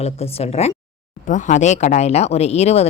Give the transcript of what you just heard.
உங்களுக்கு சொல்கிறேன். இப்போ அதே கடாயில் ஒரு 20.